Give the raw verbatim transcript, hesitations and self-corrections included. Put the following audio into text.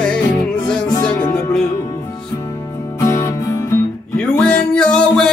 And singing the blues. You and your